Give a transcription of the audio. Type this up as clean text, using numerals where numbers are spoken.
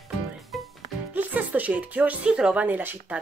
Il sesto cerchio si trova nella città.